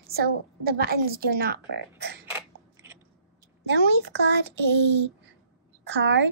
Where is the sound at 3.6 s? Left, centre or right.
Right.